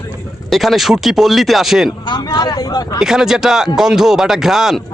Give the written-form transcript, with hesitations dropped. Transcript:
এখানে শুটকি পল্লীতে আসেন, এখানে যেটা গন্ধ বা একটা ঘ্রাণ।